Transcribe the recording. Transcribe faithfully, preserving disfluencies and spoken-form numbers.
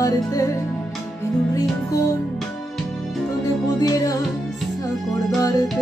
En un rincón donde pudieras acordarte.